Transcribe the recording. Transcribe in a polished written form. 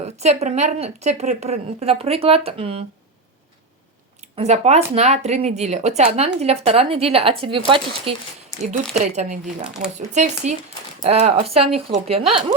Це примерно, це, наприклад, запас на 3 неділі. Оця одна неділя, втора неділя, а ці дві пачечки йдуть третя неділя. Ось, оце всі овсяні хлоп'я.